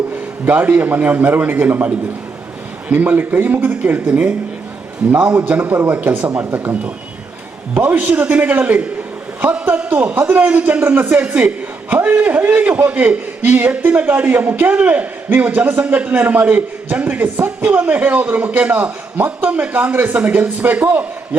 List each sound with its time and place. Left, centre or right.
0.4 s a man's voice: right
2.9 s a man's voice: right
6.4 s a man's voice: right
19.5 s a man's voice: right